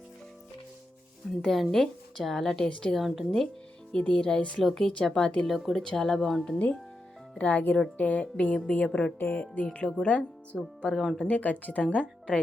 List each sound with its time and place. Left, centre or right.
1.4 s speech: centre
2.6 s speech: left
3.0 s speech: centre
3.9 s speech: centre
4.5 s speech: centre
5.5 s speech: centre
5.7 s speech: centre
7.3 s speech: left
9.1 s speech: left
10.5 s speech: centre
11.2 s speech: left